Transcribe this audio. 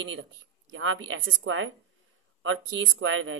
नहीं रखी, यहाँ भी एस स्क्वायर और के स्क्वायर।